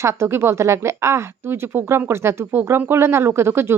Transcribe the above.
সাত্যকি বলতে লাগলে, আহ তুই যে প্রোগ্রাম করিস না, তুই প্রোগ্রাম করলে না লোকে তোকে।